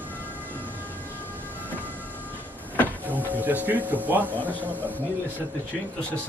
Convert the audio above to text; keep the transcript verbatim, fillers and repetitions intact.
C'è scritto qua millesettecentosessanta.